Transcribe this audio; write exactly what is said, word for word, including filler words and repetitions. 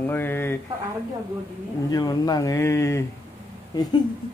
Eh. Kok harga gue gini. Injil menang eh.